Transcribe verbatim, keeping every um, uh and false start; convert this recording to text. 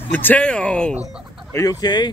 Mateo! Are you okay?